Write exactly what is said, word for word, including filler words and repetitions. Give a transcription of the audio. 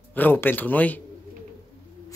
Rău pentru noi.